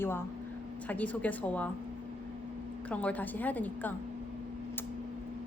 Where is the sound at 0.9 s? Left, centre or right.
Centre.